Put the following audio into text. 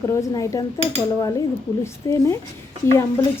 రోజు నైట్ అంతా పులవాలి. ఇది పులిస్తేనే ఈ అంబలి.